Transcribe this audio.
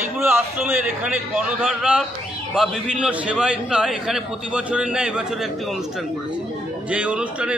এগুলো আশ্রমের এখানে কর্ণধাররা বা বিভিন্ন সেবায়িতরা এখানে প্রতি বছরের ন্যায় এবছরে একটি অনুষ্ঠান করেছে, যে অনুষ্ঠানের।